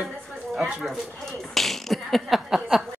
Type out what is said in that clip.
Out you go.